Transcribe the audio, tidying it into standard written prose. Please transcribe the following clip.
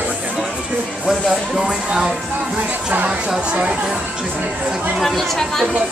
What about going out? Who's John Mark's outside there? Taking a look at. Check on him.